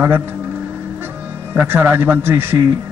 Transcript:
स्वागत रक्षा राज्य मंत्री श्री।